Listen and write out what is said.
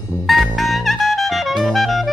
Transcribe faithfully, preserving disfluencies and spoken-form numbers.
(no speech)